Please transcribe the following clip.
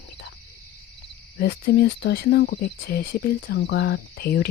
웨스트민스터 신앙고백 제11장과 대요리.